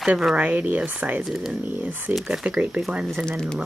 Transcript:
The variety of sizes in these. So you've got the great big ones and then the little